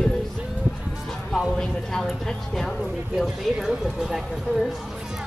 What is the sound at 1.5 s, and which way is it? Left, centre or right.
Speech, centre.